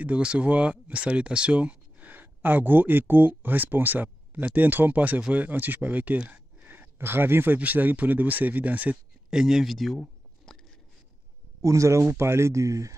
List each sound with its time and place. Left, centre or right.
0.0 s speech: centre
9.3 s speech: centre
9.9 s a sound: centre
11.6 s speech: right